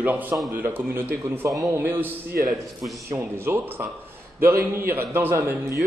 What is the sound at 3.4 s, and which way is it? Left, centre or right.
A man's voice, right.